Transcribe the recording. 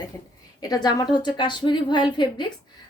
দেখেন, এটা জামাটা হচ্ছে কাশ্মীরি ভয়েল ফেব্রিক্স।